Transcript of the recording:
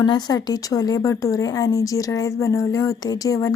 जेवणासाठी छोले भटुरे आणि जिरा राईस बनवले होते. जेवण.